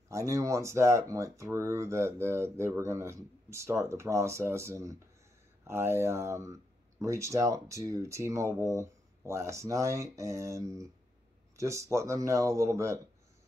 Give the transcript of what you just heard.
I knew once that went through that they were going to start the process, and I reached out to T-Mobile last night and just let them know a little bit.